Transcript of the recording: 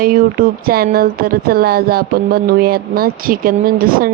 YouTube channel. तर चला, आज आपण बनवूयात ना चिकन, म्हणजे.